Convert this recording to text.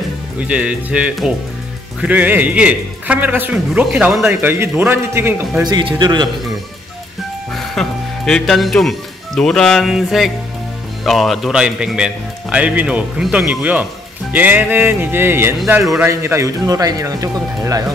이제 그래, 이게 카메라가 좀 누렇게 나온다니까. 이게 노란이 찍으니까 발색이 제대로 잡히는 거예요. 일단은 좀 노란색, 노라인 백맨 알비노 금덩이고요. 얘는 이제 옛날 노라인이랑 요즘 노라인이랑은 조금 달라요.